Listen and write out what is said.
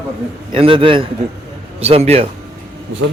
എന്തത്? മുസമ്പിയോ?